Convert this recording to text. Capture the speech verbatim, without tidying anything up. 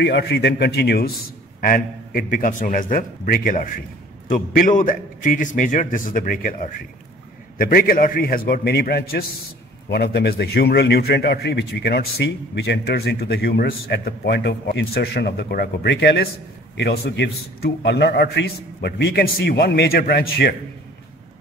Artery then continues and it becomes known as the brachial artery. So below the teres major, this is the brachial artery. The brachial artery has got many branches. One of them is the humeral nutrient artery, which we cannot see, which enters into the humerus at the point of insertion of the coracobrachialis. It also gives two ulnar arteries, but we can see one major branch here.